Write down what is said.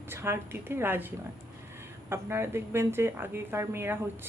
ছাড় দিতে রাজি নয়। আপনারা দেখবেন যে আগেকার মেয়েরা হচ্ছে।